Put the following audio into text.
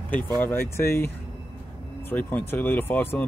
P5AT, 3.2 litre 5-cylinder.